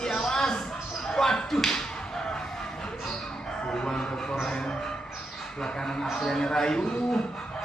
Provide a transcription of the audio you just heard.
Awas. Waduh. Buang ke forehand sebelah kanan Apriyani Rahayu.